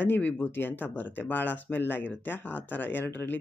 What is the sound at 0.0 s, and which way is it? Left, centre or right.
Speech, left.